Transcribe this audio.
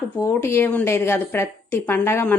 పోటీ ఏముండేది కాదు. ప్రతి పండగ.